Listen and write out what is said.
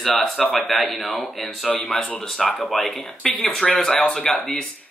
Stuff like that, you know, and so you might as well just stock up while you can. Speaking of trailers, I also got these.